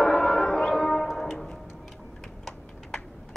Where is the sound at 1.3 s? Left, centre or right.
Centre.